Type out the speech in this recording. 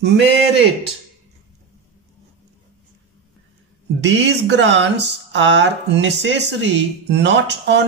Merit. These grants are necessary not only